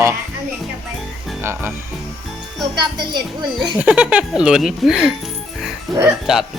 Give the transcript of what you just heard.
เอาเหรียญกลับไปค่ะ อ่ะ หนูกลับเป็นเหรียญอุ่นเลย ลุ้นลุ้นจัด